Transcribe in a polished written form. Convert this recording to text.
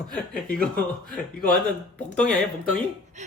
이거 완전 복덩이 아니야, 복덩이?